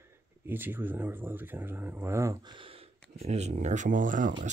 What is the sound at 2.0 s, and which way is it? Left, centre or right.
Speech, right.